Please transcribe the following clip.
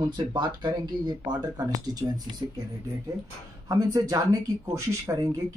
उनसे बात करेंगे। ये पाडर कॉन्स्टिट्यूएंसी से कैंडिडेट है। हम इनसे जानने की कोशिश करेंगे कि।